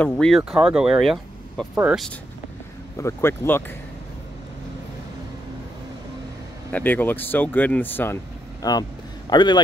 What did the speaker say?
The rear cargo area, but first, another quick look. That vehicle looks so good in the sun. I really like